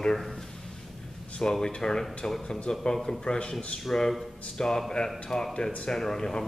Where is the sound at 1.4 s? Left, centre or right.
Left.